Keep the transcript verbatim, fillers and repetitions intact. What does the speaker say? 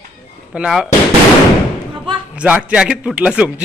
पण आ- जागच्या आगीत फुटला सोमची.